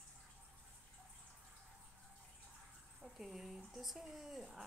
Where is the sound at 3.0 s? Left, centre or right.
Centre.